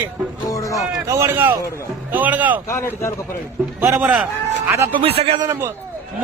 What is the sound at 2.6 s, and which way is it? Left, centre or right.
Speech, left.